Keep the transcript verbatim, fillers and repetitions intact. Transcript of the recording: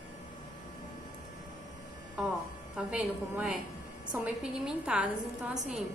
Ó, tá vendo como é? São bem pigmentadas, então assim,